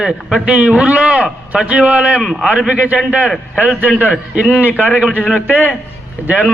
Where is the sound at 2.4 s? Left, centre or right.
Centre.